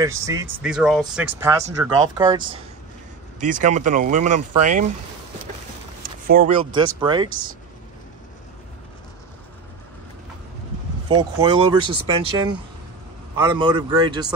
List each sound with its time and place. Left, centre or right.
0.0 s speech: centre
3.6 s speech: right
6.2 s speech: right
11.1 s speech: centre